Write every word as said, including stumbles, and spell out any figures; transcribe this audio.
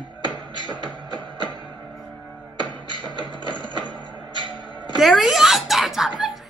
There he is! There's a